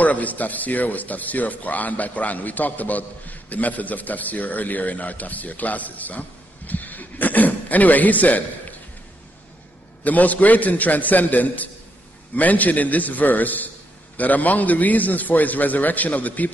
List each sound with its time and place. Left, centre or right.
0.0 s speech: left
10.0 s speech: left